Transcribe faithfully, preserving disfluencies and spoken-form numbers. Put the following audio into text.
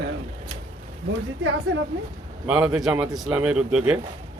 মসজিদে আছেন আপনি? বাংলাদেশ জামাত ইসলামের উদ্যোগে।